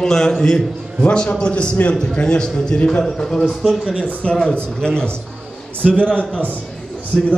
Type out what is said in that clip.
И ваши аплодисменты, конечно, эти ребята, которые столько лет стараются для нас, собирают нас всегда.